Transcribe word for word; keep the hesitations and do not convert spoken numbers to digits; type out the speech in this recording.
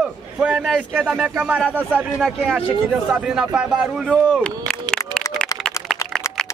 Foi a minha esquerda, minha camarada Sabrina. Quem acha que deu Sabrina faz barulho.